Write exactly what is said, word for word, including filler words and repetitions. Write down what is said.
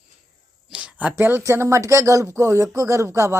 ఆ పిల్ల చిన్న మట్టుకే కలుపుకో, ఎక్కువ కలుపుకో.